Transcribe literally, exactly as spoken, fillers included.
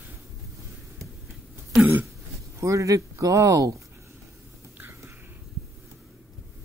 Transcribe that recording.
Where did it go?